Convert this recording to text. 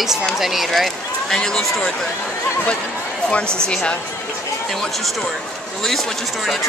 These forms I need, right? And your little story thing. What forms does he have? And what's your story? Release what's your story.